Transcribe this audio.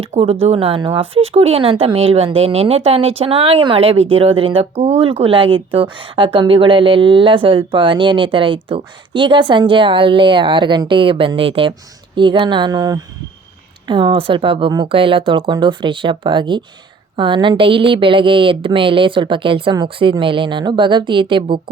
ಕುಡಿದು ನಾನು ಆ ಫ್ರೆಶ್ ಕುಡಿಯೋಣ ಅಂತ ಮೇಲೆ ಬಂದೆ. ನಿನ್ನೆ ತಾನೇ ಚೆನ್ನಾಗಿ ಮಳೆ ಬಿದ್ದಿರೋದ್ರಿಂದ ಕೂಲ್ ಕೂಲಾಗಿತ್ತು. ಆ ಕಂಬಿಗಳಲ್ಲೆಲ್ಲ ಸ್ವಲ್ಪ ಹನಿ ಹನಿ ಥರ ಇತ್ತು. ಈಗ ಸಂಜೆ ಅಲ್ಲೇ 6 ಗಂಟೆಗೆ ಬಂದೈತೆ. ಈಗ ನಾನು ಸ್ವಲ್ಪ ಮುಖ ಎಲ್ಲ ತೊಳ್ಕೊಂಡು ಫ್ರೆಶ್ ಅಪ್ ಆಗಿ, ನಾನು ಡೈಲಿ ಬೆಳಗ್ಗೆ ಎದ್ದ ಮೇಲೆ ಸ್ವಲ್ಪ ಕೆಲಸ ಮುಗಿಸಿದ ಮೇಲೆ ನಾನು ಭಗವದ್ಗೀತೆ ಬುಕ್.